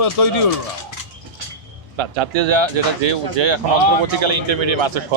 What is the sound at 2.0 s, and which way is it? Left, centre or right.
Speech, right.